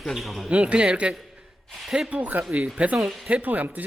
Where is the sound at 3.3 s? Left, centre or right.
Right.